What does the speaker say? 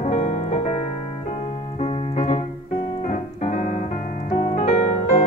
(no speech)